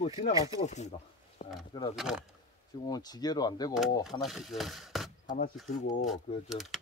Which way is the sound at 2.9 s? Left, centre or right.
Centre.